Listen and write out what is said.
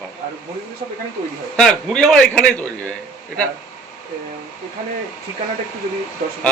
আর ঘুড়িগুলো সব এখানেই তৈরি হয়? হ্যাঁ, ঘুড়ি আমার এখানেই তৈরি হয়। এটা এখানে ঠিকানাটা একটু যদি দর্শক।